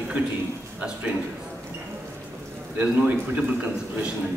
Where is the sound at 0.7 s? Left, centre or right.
Right.